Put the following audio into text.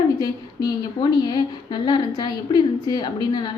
விஜய், நீ இங்கே போனியே, நல்லா இருந்துச்சா, எப்படி இருந்துச்சு அப்படின்னு.